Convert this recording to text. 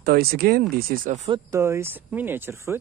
Toys again, this is a foot toys, miniature foot.